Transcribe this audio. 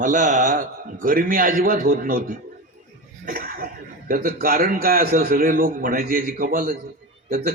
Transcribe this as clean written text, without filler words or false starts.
मला गरमी अजिबात होत नव्हती. त्याचं कारण काय असेल? सगळे लोक म्हणायचे याची कमालच आहे. त्याचं.